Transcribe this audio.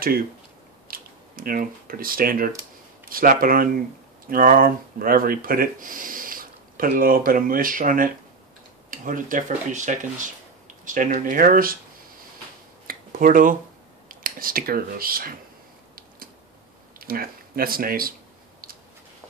You know, pretty standard. Slap it on your arm, wherever you put it. Put a little bit of moisture on it. Hold it there for a few seconds. Standard hairs. Portal stickers. Yeah, that's nice.